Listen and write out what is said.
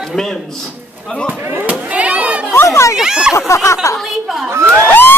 Mims. Oh my God! Khalifa.